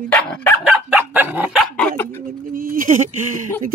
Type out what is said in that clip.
Jogging naman kami.